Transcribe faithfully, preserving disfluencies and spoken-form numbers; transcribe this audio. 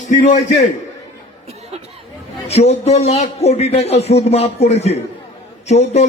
রয়েছে, চোদ্দ লাখ কোটি টাকা সুদ মাফ করেছে, চোদ্দ।